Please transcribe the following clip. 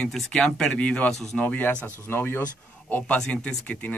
Que han perdido a sus novias, a sus novios o pacientes que tienen.